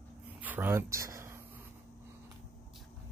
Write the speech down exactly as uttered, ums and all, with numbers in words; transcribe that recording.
Front.